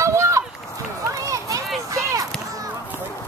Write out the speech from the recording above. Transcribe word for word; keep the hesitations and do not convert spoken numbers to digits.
Ryan, Nancy's chair.